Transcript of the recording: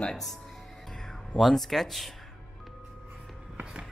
Knights. One sketch.